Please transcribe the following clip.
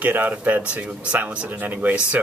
Get out of bed to silence it in any way, so.